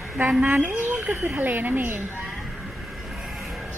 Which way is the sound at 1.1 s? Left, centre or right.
Right.